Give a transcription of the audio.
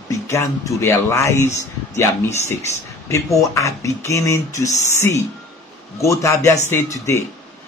Began to realize their mistakes. People are beginning to see. Go to Abia State today.